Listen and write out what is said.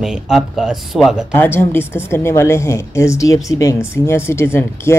में आपका स्वागत। आज हम डिस्कस करने वाले हैं HDFC bank senior citizen care।